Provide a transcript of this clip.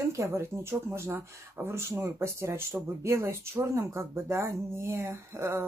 А воротничок можно вручную постирать, чтобы белое с черным, как бы, да, не